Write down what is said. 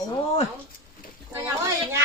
โอ้ย ก็ยังไม่ได้